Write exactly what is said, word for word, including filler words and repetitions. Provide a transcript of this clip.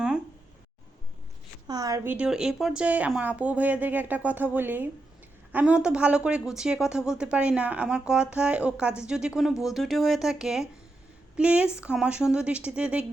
আর ভিডিওর এই পর্যায়ে আমার আপু ভাইয়াদেরকে একটা কথা বলি, আমি অত ভালো করে গুছিয়ে কথা বলতে পারি না। আমার কথায় ও কাজে যদি কোনো ভুল ত্রুটি হয়ে থাকে প্লিজ ক্ষমা সুন্দর দৃষ্টিতে দেখবেন।